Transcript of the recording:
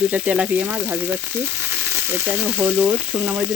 দুটো তেলাপিয়া মাছ ভাজি করছি। এতে আমি হলুদ, শুকনো মরিচ।